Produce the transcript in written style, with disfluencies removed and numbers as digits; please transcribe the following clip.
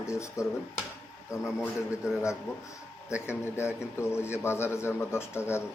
Use করবেন। তো আমরা মোল্ডের ভিতরে রাখবো। দেখেন এটা কিন্তু ওই যে বাজারে যে আমরা 10 টাকার